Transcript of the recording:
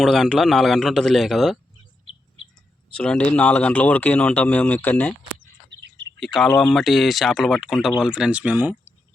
3 గంటల 4 గంటలు ఉంటుందిలే కదా. చూడండి 4 గంటల వరకు ఉంటాం మేము ఇక్కడనే. ఈ కాలువ అమ్మటి చేపలు పట్టుకుంటాం వాళ్ళు ఫ్రెండ్స్ మేము.